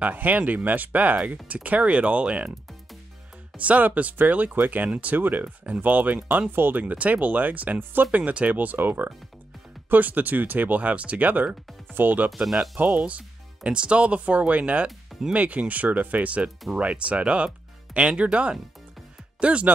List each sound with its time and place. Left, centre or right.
0.0 s speech: right
3.5 s speech: right
6.5 s speech: right
6.8 s speech: right
8.2 s speech: right
13.7 s speech: right